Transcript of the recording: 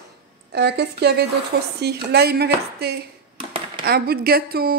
Qu'est-ce qu'il y avait d'autre aussi? Là, il me restait un bout de gâteau.